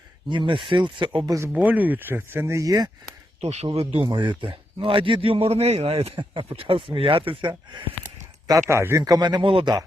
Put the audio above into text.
Німесил — це обезболююче, це не є то, що ви думаєте. Ну, а дід юморний, знаєте, почав сміятися. Та-та, жінка в мене молода.